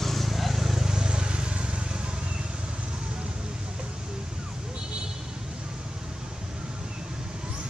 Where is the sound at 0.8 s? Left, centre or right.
Right.